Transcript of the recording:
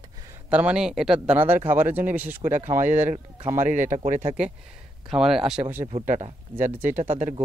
তার মানে এটা দানাদার খাবারের জন্য বিশেষ করে খামারিরা এটা করে থাকে, খামারের আশেপাশে ভুট্টাটা, যেটা তাদের।